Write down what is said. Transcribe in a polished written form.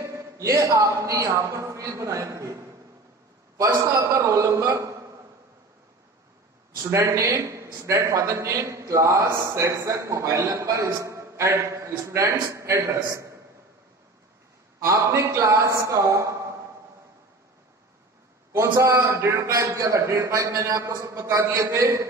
ये आपने यहाँ पर फील्ड बनाए थे। फर्स्ट था आपका roll number, student name, student father name, class, section, mobile number, students address. आपने क्लास का कौन सा डेटा टाइप दिया था? डेटा टाइप मैंने आपको सब बता दिए थे।